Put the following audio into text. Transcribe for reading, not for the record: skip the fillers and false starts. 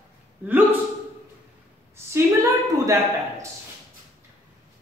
looks similar to their parents.